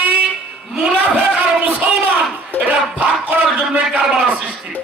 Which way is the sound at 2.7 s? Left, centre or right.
Right.